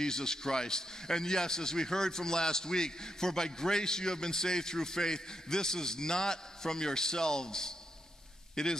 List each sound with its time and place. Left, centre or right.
0.0 s a man's voice: left